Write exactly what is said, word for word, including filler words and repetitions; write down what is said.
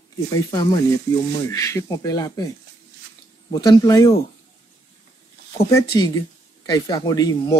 Yo kay fè mannyè pou yo manjé konpè Lapen. Bon, tann plan yo. Konpè Tig kay fè akondé i mò.